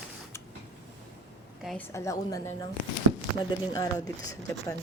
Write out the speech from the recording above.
Guys, alauna na ng madaling araw dito sa Japan.